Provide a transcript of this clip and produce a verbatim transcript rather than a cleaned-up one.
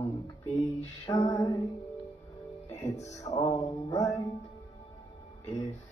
Don't be shy. It's alright if.